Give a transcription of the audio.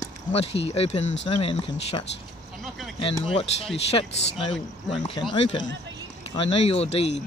What he opens, no man can shut, and what he shuts, no one can open. I know your deeds.